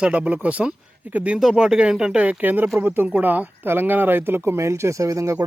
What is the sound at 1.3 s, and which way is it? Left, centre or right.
Speech, centre.